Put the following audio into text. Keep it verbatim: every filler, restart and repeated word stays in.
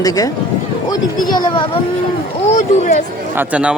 দিকে? ওই দিক দিয়ে গেলে বাবা, ও দূরে আছে। আচ্ছা, নাম।